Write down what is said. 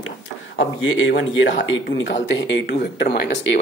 अब ये a1, ये रहा a2, निकालते हैं a2 vector minus a1।